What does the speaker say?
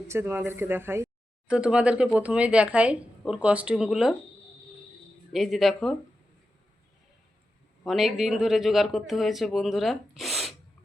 হচ্ছে তোমাদেরকে দেখাই। তো তোমাদেরকে প্রথমেই দেখাই ওর কস্টিউমগুলো। এই যে দেখো, অনেক দিন ধরে জোগাড় করতে হয়েছে বন্ধুরা।